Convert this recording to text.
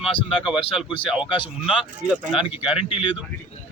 మాసం దాకా వర్షాలు కురిసే అవకాశం ఉన్నా దానికి గ్యారంటీ లేదు.